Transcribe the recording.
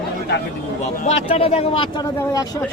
বাচ্চাটা দেখো, বাচ্চাটা দেখো, 100।